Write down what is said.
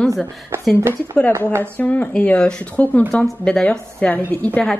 C'est une petite collaboration et je suis trop contente. D'ailleurs, c'est arrivé hyper rapidement.